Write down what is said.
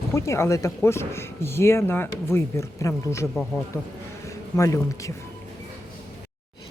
Але також є на вибір, прям дуже багато малюнків.